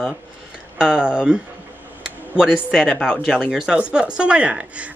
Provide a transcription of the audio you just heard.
what is said about gelling your soaps, but so why not?